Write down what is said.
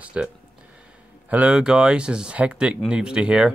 Hello guys, this is Hectic Noobster here.